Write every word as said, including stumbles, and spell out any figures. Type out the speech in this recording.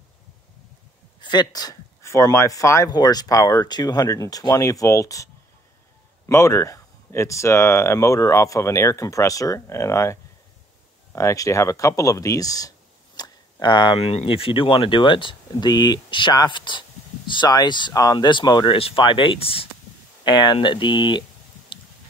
Fit for my five horsepower, two hundred twenty volt motor. It's uh, a motor off of an air compressor, and I, I actually have a couple of these. Um, if you do want to do it, the shaft size on this motor is five eighths, and the